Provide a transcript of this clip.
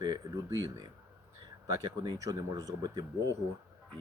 Людини, так як вони нічого не можуть зробити Богу.